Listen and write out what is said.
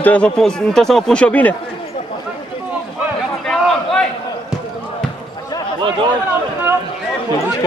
Nu trebuie să mă pun și eu bine?